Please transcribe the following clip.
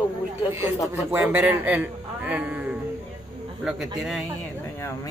Pues pueden ver lo que tiene ahí doña Dominga.